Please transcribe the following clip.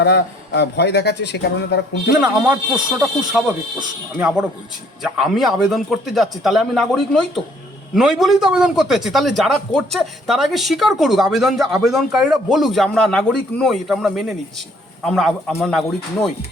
তারা ভয় দেখাচ্ছে, সে কারণে তারা খুলতে না না, আমার প্রশ্নটা খুব স্বাভাবিক প্রশ্ন। আমি আবারও বলছি যে আমি আবেদন করতে যাচ্ছি, তাহলে আমি নাগরিক নই তো? নই বলেই তো আবেদন করতে যাচ্ছি। তাহলে যারা করছে তারা আগে স্বীকার করুক, আবেদনকারীরা বলুক যে আমরা নাগরিক নই, এটা আমরা মেনে নিচ্ছি, আমরা নাগরিক নই।